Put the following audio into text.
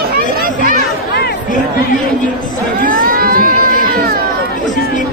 في اليوم السادس.